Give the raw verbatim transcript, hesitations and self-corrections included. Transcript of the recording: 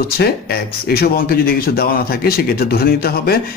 হচ্ছে এক্স। এইসব অঙ্কে যদি কিছু দেওয়া না থাকে সেক্ষেত্রে ধরে নিতে হবে।